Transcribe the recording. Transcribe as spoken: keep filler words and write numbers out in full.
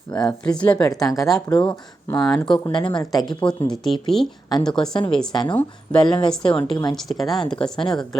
ఫ్రిడ్జ్లో పెడతాం కదా, అప్పుడు అనుకోకుండానే మనకు తగ్గిపోతుంది తీపి, అందుకోసం వేసాను. బెల్లం వేస్తే ఒంటికి మంచిది కదా, అందుకోసమని ఒక.